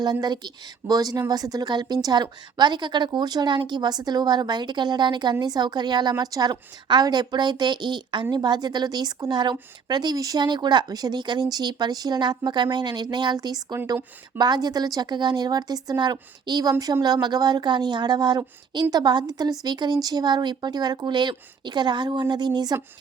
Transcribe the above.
వాళ్ళందరికీ భోజనం వసతులు కల్పించారు. వారికి అక్కడ కూర్చోడానికి వసతులు, వారు బయటికి వెళ్ళడానికి అన్ని సౌకర్యాలు అమర్చారు. ఆవిడ ఎప్పుడైతే ఈ అన్ని బాధ్యతలు తీసుకున్నారో ప్రతి విషయాన్ని కూడా విశదీకరించి పరిశీలనాత్మకమైన నిర్ణయాలు తీసుకుంటూ బాధ్యతలు చక్కగా నిర్వర్తిస్తున్నారు. ఈ వంశంలో మగవారు కానీ ఆడవారు ఇంత బాధ్యతలు స్వీకరించేవారు ఇప్పటి వరకు లేరు, ఇక రారు అన్నది నిజం.